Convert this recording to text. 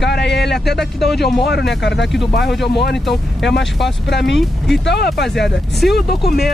Cara aí, ele é até daqui da onde eu moro, né, cara? Daqui do bairro onde eu moro, então é mais fácil pra mim. Então, rapaziada, se o documento